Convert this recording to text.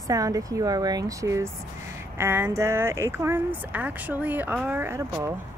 Sound if you are wearing shoes. And acorns actually are edible.